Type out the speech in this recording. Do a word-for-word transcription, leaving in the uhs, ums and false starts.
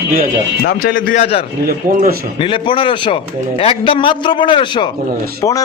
দুই হাজার। দাম চাইলে দুই হাজার। নিলে পনেরোশো। নিলে পনেরোশো, একদম মাত্র পনেরোশো। পনেরোশো। পনেরো।